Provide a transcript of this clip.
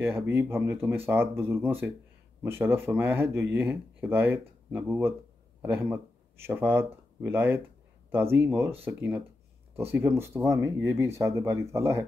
हबीब, हमने तुम्हें 7 बुज़ुर्गों से मुशर्रफ़ फरमाया है, जो ये हैं: हिदायत, नबूवत, रहमत, शफ़ाअत, विलायत, ताज़ीम और सकीनत। तौसीफ़ मुस्तफ़ा में ये भी इरशाद बारी ताला है।